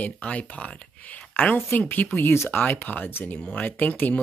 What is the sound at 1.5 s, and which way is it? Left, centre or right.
Speech, left.